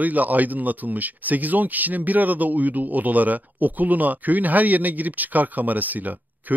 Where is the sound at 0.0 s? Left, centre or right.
Right.